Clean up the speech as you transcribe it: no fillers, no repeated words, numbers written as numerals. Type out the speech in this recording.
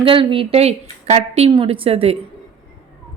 செங்கல் வீட்டை கட்டி முடிச்சது.